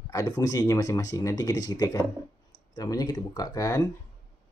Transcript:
Ada fungsinya masing-masing. Nanti kita ceritakan. Pertamanya kita bukakan.